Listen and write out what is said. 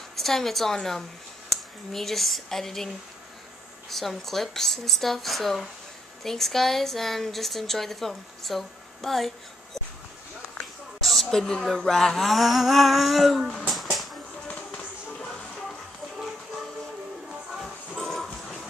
This time it's on me just editing some clips and stuff. So thanks guys, and just enjoy the film. So bye. Spinning around.